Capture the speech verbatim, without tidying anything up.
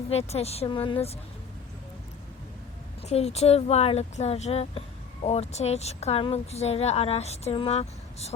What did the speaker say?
Ve taşımanız kültür varlıkları ortaya çıkarmak üzere araştırma.